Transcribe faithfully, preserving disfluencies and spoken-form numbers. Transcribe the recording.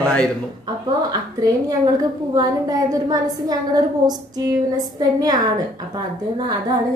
ആയിരുന്നു. അപ്പോൾ അത്രയും ഞങ്ങൾക്ക് പോവാനുണ്ടായത് ഒരു മനസ്സ് ഞങ്ങളുടെ ഒരു പോസിറ്റീവ്നെസ് തന്നെയാണ്. അപ്പൊ അത് അതാണ്.